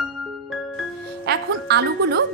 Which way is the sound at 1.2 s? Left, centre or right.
Right.